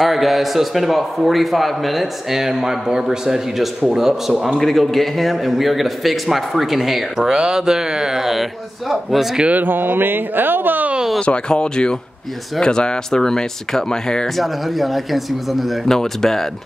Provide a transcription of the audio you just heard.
All right guys, so it's been about 45 minutes and my barber said he just pulled up, so I'm going to go get him and we are going to fix my freaking hair. Brother. Yo, what's up, man? What's good, homie? Elbows, elbows. So I called you. Yes, sir. Because I asked the roommates to cut my hair. You got a hoodie on, I can't see what's under there. No, it's bad.